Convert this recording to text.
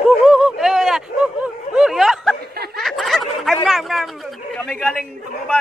Arm, arm, arm. Kami galing Tagubay.